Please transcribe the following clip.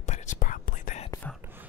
But it's probably the headphone.